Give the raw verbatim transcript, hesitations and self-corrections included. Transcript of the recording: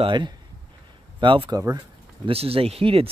Side valve cover. This is a heated